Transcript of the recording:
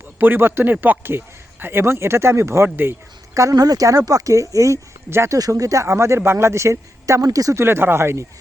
পরিবর্তনের পক্ষে এবং এটাতে আমি ভোট দেই। কারণ হলো কেন পক্ষে, এই জাতীয় সঙ্গীতে আমাদের বাংলাদেশের তেমন কিছু তুলে ধরা হয়নি।